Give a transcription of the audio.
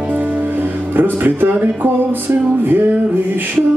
Расплетали косы у Веры еще.